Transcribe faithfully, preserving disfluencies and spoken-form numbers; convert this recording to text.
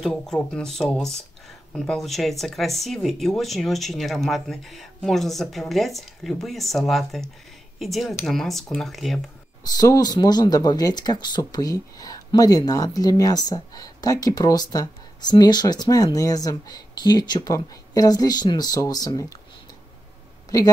Это укропный соус. Он получается красивый и очень-очень ароматный. Можно заправлять любые салаты и делать намазку на хлеб. Соус можно добавлять как в супы, маринад для мяса, так и просто смешивать с майонезом, кетчупом и различными соусами.